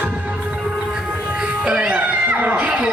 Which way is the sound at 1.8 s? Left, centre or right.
Right.